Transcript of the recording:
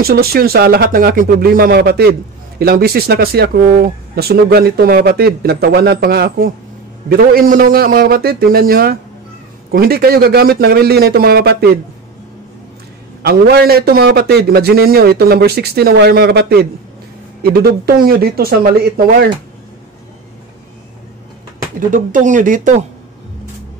Solusyon sa lahat ng aking problema, mga kapatid. Ilang bisis na kasi ako nasunugan nito, mga kapatid. Pinagtawanan pa nga ako. Biruin mo na nga, mga kapatid, tingnan nyo ha. Kung hindi kayo gagamit ng relay na ito, mga kapatid, ang wire na ito, mga kapatid, imagine niyo itong number 60 na wire, mga kapatid, idudugtong nyo dito sa maliit na wire. Idudugtong nyo dito.